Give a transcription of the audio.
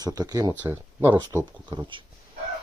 Таким оце на розтопку, коротше.